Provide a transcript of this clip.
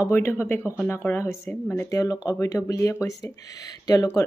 অবৈধভাৱে ঘোষণা কৰা হৈছে, মানে তেওঁলোক অবৈধ বুলিয়ে কৈছে। তেওঁলোকৰ।